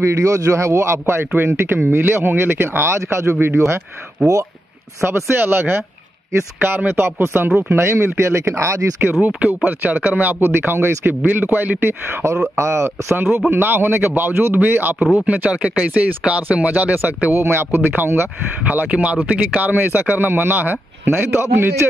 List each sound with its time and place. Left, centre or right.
0.0 s a man's voice: right
5.0 s a man's voice: right
7.8 s a man's voice: right
9.2 s a man's voice: right
18.7 s speech: centre